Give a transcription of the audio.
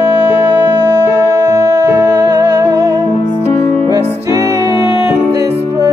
Rest in this place.